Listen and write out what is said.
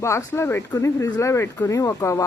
బాక్స్లో పెట్టుకుని ఫ్రిడ్జ్లో పెట్టుకుని ఒక